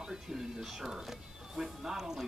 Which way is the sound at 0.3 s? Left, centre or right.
Centre.